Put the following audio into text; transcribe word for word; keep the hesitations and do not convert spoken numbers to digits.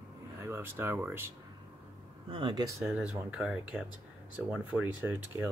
I love Star Wars. Oh, I guess that is one car I kept. It's a one forty-third scale.